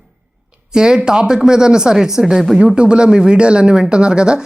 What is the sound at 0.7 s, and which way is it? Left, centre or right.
Speech, centre.